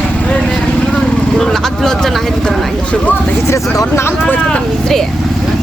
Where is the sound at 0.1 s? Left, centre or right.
Centre.